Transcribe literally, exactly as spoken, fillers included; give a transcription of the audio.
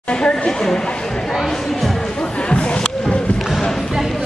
I heard you do it.